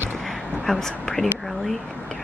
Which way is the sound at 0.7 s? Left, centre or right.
Centre.